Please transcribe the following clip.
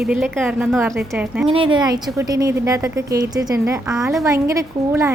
ഇതിൽ കയറണം എന്ന് പറഞ്ഞിട്ടായിരുന്നു. അങ്ങനെ ഇത് അയച്ചുക്കുട്ടീനെ ഇതിന്റെ അകത്തൊക്കെ കയറ്റിയിട്ടുണ്ട്. ആള് ഭയങ്കര കൂളാണ്.